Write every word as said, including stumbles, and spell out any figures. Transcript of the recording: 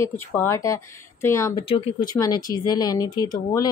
कुछ पार्ट है, तो यहाँ बच्चों की कुछ मैंने चीज़ें लेनी थी तो वो ले।